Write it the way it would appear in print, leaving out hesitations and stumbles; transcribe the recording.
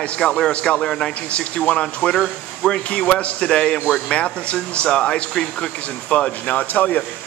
Hi, Scott Lira, Scott Lira 1961 on Twitter. We're in Key West today, and we're at Matheson's Ice Cream, Cookies, and Fudge. Now, I tell you,